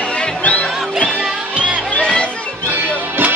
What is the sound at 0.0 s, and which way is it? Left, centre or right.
Music, centre.